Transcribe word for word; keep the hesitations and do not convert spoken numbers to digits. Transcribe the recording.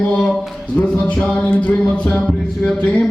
З безначальним Твоїм Отцем Пресвятим.